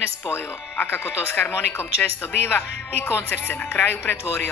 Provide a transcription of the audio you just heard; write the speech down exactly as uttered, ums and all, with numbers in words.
Nespojivo, a kako to s harmonikom često biva, i koncert se na kraju pretvorio.